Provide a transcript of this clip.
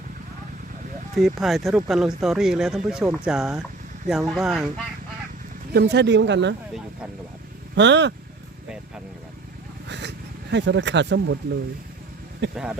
ฝีพายถ่ายรูปกันลง story แล้วท่านผู้ชมจ๋ายามว่างจะไม่ใช่ดีเหมือนกันนะ ได้อยู่1,000 กว่าบาท ฮะ 8,000 กว่าบาท ให้สารขาดสมหมดเลย ไปหา